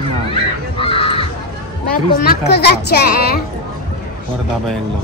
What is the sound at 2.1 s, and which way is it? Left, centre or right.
Speech, left.